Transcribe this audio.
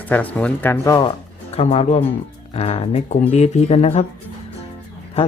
สนับสนุนกันก็เข้ามาร่วม ในกลุ่ม VIP กันนะครับ ถ้า